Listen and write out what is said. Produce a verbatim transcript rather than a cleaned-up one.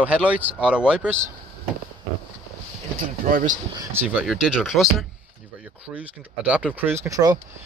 Headlights, auto wipers. Into the drivers. So you've got your digital cluster, you've got your cruise adaptive cruise control.